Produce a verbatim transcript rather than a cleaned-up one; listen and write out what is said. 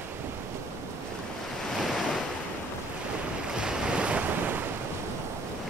(no speech)